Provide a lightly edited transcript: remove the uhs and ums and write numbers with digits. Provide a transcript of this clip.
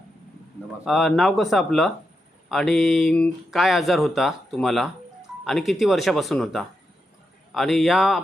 नमस्कार. नाव कसं आपलं आणि काय आजार होता तुम्हाला आणि किती वर्षापासून होता आणि या?